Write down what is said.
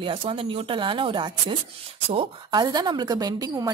இல்லையா? ஸோ அந்த நியூட்ரலான ஒரு ஆக்சிஸ். ஸோ அதுதான் நம்மளுக்கு பெண்டிங் மூமெண்ட்.